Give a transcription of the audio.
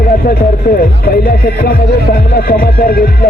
ठरतोय. पहिल्या षटकामध्ये चांगला समाचार घेतला.